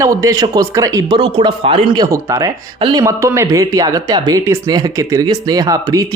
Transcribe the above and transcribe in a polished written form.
ಉದ್ದೇಶಕ್ಕೋಸ್ಕರ ಇಬ್ಬರೂ ಕೂಡ ಫಾರಿನ್ಗೆ ಹೋಗ್ತಾರೆ. ಅಲ್ಲಿ ಮತ್ತೊಮ್ಮೆ ಭೇಟಿ ಆಗುತ್ತೆ. ಆ ಭೇಟಿ ಸ್ನೇಹಕ್ಕೆ ತಿರುಗಿ ಸ್ನೇಹ ಪ್ರೀತಿ.